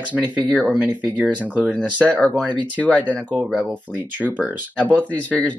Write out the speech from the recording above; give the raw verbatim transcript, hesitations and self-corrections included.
Next minifigure or minifigures included in the set are going to be two identical Rebel Fleet Troopers. Now both of these figures